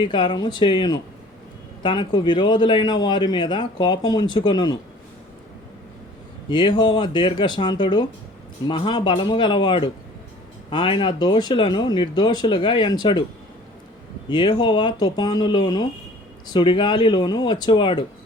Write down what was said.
అంగీకారము చేయును. తనకు విరోధులైన వారి మీద కోపముంచుకొనును. యెహోవా దీర్ఘశాంతుడు, మహాబలము గలవాడు. ఆయన దోషులను నిర్దోషులుగా ఎంచడు. యెహోవా తుఫానులోను సుడిగాలిలోను వచ్చువాడు.